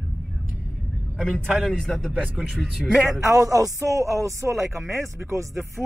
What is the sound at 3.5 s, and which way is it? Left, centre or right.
Speech, right.